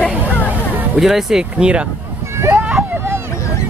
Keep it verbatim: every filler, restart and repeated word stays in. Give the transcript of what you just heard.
Udělej si kníra.